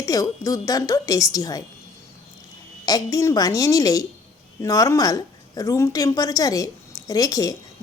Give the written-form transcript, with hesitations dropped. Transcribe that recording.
খেতেও দুর্দান্ত টেস্টি হয়। একদিন বানিয়ে নিলেই নর্মাল রুম টেম্পারেচারে রেখে।